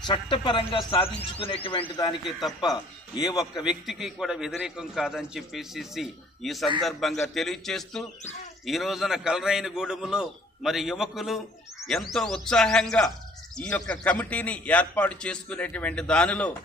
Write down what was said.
చట్టపరంగా సాధించుకునేటువంటి దానికి తప్ప ఏ ఒక్క వ్యక్తికి కూడా వ్యతిరేకం కాదని చెప్పేసి ఈ సందర్భంగా తెలియచేస్తూ, ఈ రోజున కలరాయనగూడెంలో మరి యువకులు ఎంతో ఉత్సాహంగా ఈ యొక్క కమిటీని ఏర్పాటు చేసుకునేటువంటి దానిలో.